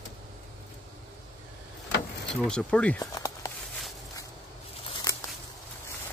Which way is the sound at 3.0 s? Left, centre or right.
Centre.